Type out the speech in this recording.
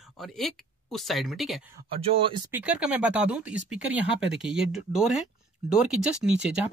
और एक उस साइड में, ठीक है। और जो स्पीकर का मैं बता दूं तो स्पीकर यहाँ पे देखिए, ये डोर है, डोर के जस्ट नीचे जहाँ।